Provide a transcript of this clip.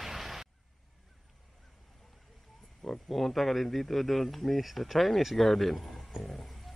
Pag pumunta ka din dito, don't miss the Chinese Garden. Ayan.